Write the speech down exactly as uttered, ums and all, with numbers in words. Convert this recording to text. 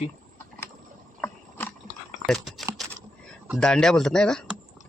दांड्या बोलतात नाही का?